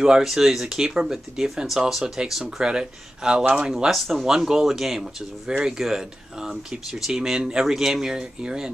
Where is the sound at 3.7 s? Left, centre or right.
Centre.